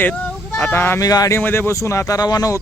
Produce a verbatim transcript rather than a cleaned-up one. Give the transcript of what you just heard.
आता आम्ही गाडीमध्ये बसून आता रवाना होतो.